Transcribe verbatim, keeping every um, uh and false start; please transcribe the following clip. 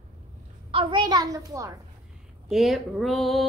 All right on the floor. It rolled.